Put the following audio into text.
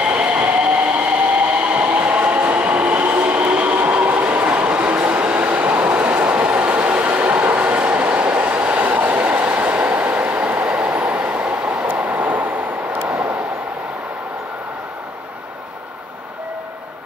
(no speech)